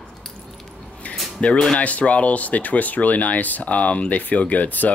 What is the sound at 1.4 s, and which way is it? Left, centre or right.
Speech, left.